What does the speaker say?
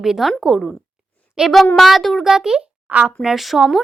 নিবেদন করুন এবং মা দুর্গাকে আপনার সমস্ত।